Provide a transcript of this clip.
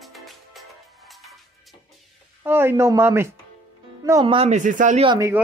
Ay, no mames. No mames, se salió, amigos.